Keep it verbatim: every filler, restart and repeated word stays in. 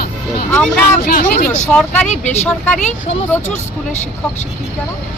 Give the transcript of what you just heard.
আমরা বিভিন্ন সরকারি, বেসরকারি প্রচুর স্কুলের শিক্ষক শিক্ষিকারা।